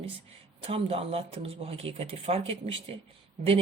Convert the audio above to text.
Tam da anlattığımız bu hakikati fark etmişti.